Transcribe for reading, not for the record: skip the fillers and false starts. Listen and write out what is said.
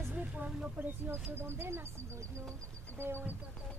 Es mi pueblo precioso donde he nacido yo. Veo en tu.